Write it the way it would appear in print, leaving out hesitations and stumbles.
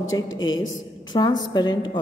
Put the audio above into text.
Object is transparent.